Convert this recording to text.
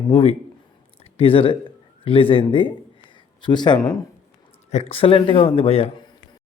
Movie teaser release అయింది, చూశాను. ఎక్సలెంట్గా ఉంది భయ్య.